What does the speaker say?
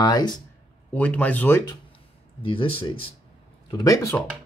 Mais 8 mais 8, 16. Tudo bem, pessoal?